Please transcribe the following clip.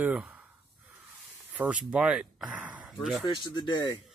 First bite. First fish of the day.